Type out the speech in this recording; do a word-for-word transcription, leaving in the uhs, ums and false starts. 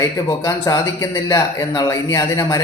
Flight പൊക്കാൻ സാധിക്കുന്നില്ല എന്നുള്ള, ഇനി അതിനെ മര.